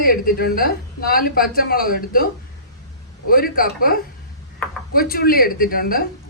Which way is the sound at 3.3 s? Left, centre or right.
Left.